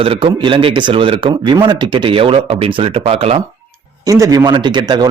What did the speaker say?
இலங்கைக்கு செல்வதற்கும் விமான டிக்கெட் எவ்வளவு அப்படின்னு சொல்லிட்டு பார்க்கலாம். இந்த விமான டிக்கெட் தகவல்.